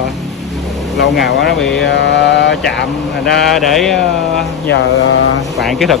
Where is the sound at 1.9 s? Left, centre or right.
Left.